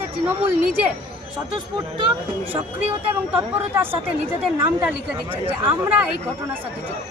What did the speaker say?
তৃণমূল নিজে স্বতঃস্ফূর্ত সক্রিয়তা এবং তৎপরতার সাথে নিজেদের নামটা লিখে দিচ্ছেন যে আমরা এই ঘটনার সাথে যুক্ত।